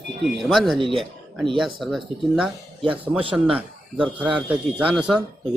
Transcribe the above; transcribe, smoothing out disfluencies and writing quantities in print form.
स्थिती निर्माण झालेली आहे आणि या सर्व स्थितींना, या समस्यांना जर खऱ्या अर्थाची जाण असेल तर.